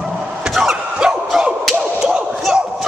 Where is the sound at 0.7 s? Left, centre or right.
Centre.